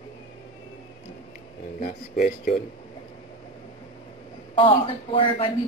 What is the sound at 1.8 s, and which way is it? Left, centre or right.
Speech, left.